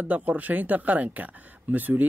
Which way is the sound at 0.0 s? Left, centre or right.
Right.